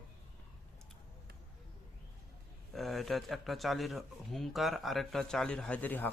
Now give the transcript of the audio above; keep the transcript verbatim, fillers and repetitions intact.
এটা একটা চালির হুঙ্কার আর একটা চালির হায়দারি হাক।